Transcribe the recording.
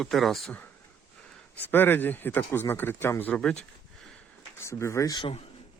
Терасу спереді і таку з накриттям зробити. Собі вийшов.